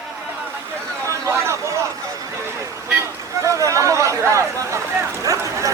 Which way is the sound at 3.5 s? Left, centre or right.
Right.